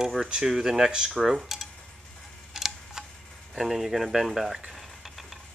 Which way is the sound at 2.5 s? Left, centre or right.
Centre.